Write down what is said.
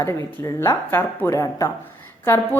വീട്ടിലുള്ള കർപ്പൂരം കേട്ടോ. കർപ്പൂരം.